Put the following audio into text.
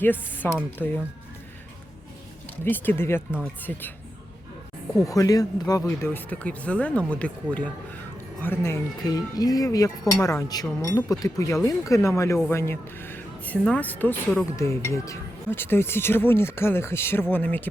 Є з Сантою. 219. Кухолі, два види, ось такий в зеленому декорі, гарненький, і як в помаранчевому, ну, по типу ялинки намальовані. Ціна 149. Бачите, оці червоні келихи з червоним, які